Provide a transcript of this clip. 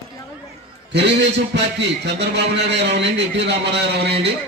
Telugu Desam party Chandrababu Naidu గారు అవనండి, NT Ramarao గారు అవనండి.